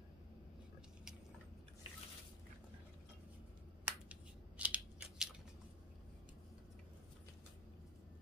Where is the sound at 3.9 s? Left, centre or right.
Centre.